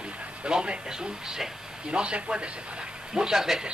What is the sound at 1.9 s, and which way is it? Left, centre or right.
Speech, right.